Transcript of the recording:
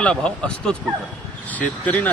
भाव असतोच कुठं? शेतकरी.